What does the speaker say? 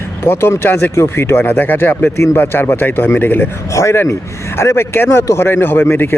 প্রথম চান্সে কেউ ফিট হয় না, দেখা যায় আপনি তিনবার চারবার যাইতে হয় মেডিকেলে, হয়রানি। আরে ভাই, কেন এত হয়রানি হবে মেডিকেল?